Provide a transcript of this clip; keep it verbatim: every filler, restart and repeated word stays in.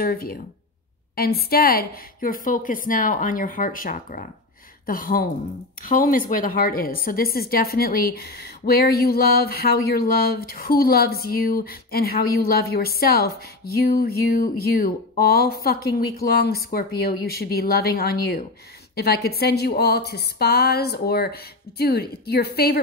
Serve you. Instead, you're focused now on your heart chakra, the home. Home is where the heart is. So this is definitely where you love, how you're loved, who loves you, and how you love yourself. You, you, you. All fucking week long, Scorpio, you should be loving on you. If I could send you all to spas or, dude, your favorite